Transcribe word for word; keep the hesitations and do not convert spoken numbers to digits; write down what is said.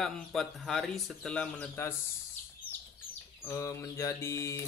Empat hari setelah menetas e, menjadi.